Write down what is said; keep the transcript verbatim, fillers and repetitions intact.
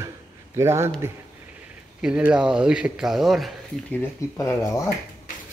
Grande. Tiene lavador y secador y tiene aquí para lavar.